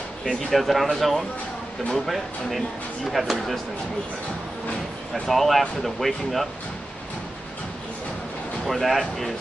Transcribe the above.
Then he does it on his own, the movement, and then you have the resistance movement. That's all after the waking up. Before that is